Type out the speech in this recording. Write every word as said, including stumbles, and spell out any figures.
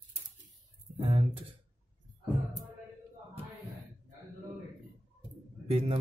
And pin number.